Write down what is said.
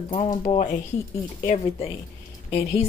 Growing boy, and he eat everything. And he's